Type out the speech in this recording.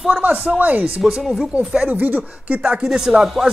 Formação aí, se você não viu, confere o vídeo que tá aqui desse lado. Quase.